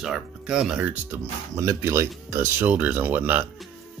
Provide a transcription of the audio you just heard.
Sharp. It kind of hurts to manipulate the shoulders and whatnot.